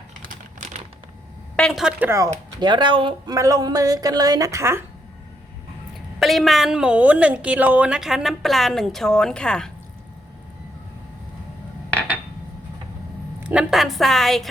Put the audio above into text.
แป้งทอดกรอบ เดี๋ยวเรามาลงมือกันเลยนะคะ ปริมาณหมู 1 กิโลนะคะ น้ำปลา 1 ช้อนค่ะ น้ำตาลทราย